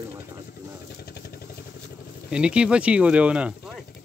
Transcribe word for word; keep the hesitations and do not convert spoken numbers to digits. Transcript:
نکی بچی کو دیو نا۔